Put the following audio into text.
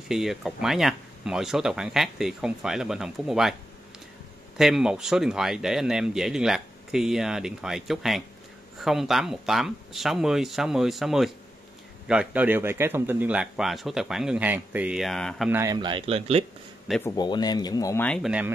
Khi cọc máy nha. Mọi số tài khoản khác thì không phải là bên Hồng Phúc Mobile. Thêm một số điện thoại để anh em dễ liên lạc khi điện thoại chốt hàng: 0818 60 60 60. Rồi, đôi điều về cái thông tin liên lạc và số tài khoản ngân hàng thì hôm nay em lại lên clip để phục vụ anh em những mẫu máy bên em.